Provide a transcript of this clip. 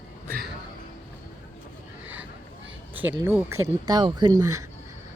เข็นลูกเข็นเต้าขึ้นมา